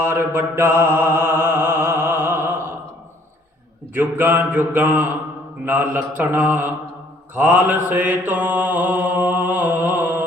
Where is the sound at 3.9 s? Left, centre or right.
Right.